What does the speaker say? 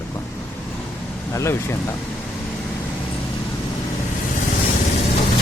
இருக்கும். நல்ல விஷயந்தான்.